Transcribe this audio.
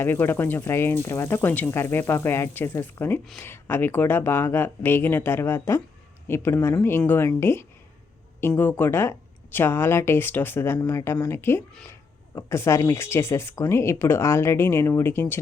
అవి కూడా కొంచెం ఫ్రై అయిన తర్వాత కొంచెం కరివేపాకు యాడ్ చేసేసుకొని అవి కూడా బాగా వేగిన తర్వాత ఇప్పుడు మనం ఇంగువ అండి, ఇంగువ కూడా చాలా టేస్ట్ వస్తుంది అనమాట మనకి. ఒక్కసారి మిక్స్ చేసేసుకొని ఇప్పుడు ఆల్రెడీ నేను ఉడికించిన